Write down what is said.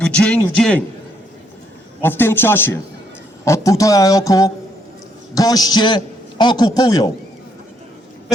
Dzień w dzień, bo w tym czasie od półtora roku goście okupują.